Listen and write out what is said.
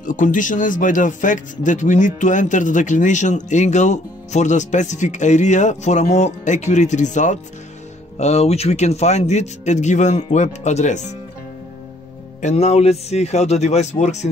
Condition is by the fact that we need to enter the declination angle for the specific area for a more accurate result, which we can find it at given web address. And now let's see how the device works in